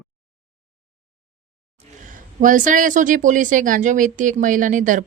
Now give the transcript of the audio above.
Valsad SOG પોલીસે ગાંજો વેચતી એક મહિલાની ધરપકડ.